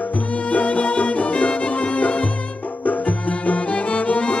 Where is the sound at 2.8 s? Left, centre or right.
Left.